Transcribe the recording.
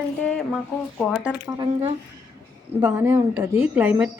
అంటే మాకు వాటర్ పరంగా బాగానే ఉంటుంది క్లైమేట్.